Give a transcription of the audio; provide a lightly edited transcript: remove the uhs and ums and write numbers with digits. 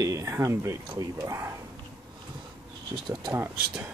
Handbrake lever. It's just attached.